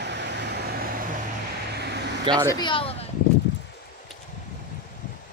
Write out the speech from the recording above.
Got it. That should be all of us.